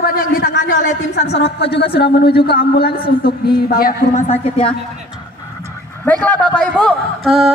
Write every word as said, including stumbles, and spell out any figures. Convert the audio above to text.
Yang ditangani oleh tim S A R Sorowako juga sudah menuju ke ambulans untuk dibawa ya. ke rumah sakit ya. Baiklah Bapak Ibu. Eh,